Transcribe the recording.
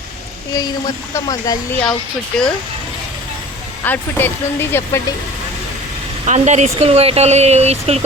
ఇక ఇది మొత్తం మా గల్లీ అవుట్ఫిట్. అవుట్ఫిట్ ఎట్లుంది చెప్పండి. అందరు స్కూల్ పోయేటోళ్ళు స్కూల్కి.